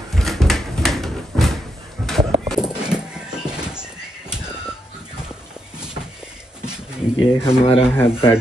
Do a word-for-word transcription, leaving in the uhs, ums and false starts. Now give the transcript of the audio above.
ये हमारा है बेड।